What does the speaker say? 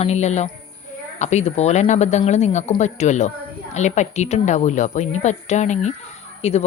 കാണില്ലല്ലോ. അപ്പോൾ ഇതുപോലെ തന്നെ അബദ്ധങ്ങൾ നിങ്ങൾക്കും പറ്റുമല്ലോ, അല്ലെ? പറ്റിയിട്ടുണ്ടാവുമല്ലോ. അപ്പോൾ ഇനി പറ്റുകയാണെങ്കിൽ.